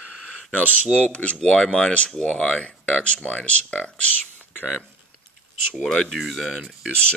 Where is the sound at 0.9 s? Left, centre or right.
Left.